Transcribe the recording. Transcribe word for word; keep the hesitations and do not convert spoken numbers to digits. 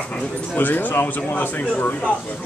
Was it, Sean, was it one of those things where